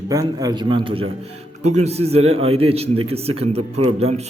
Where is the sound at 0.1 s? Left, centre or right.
Centre.